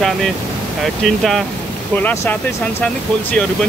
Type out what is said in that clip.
जाने टिन्टा खोला, साथै सानसानो खोल्सीहरू पनि।